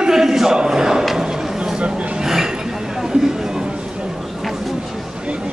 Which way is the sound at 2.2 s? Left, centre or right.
Centre.